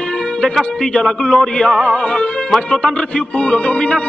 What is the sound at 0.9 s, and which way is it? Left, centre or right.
Music, centre.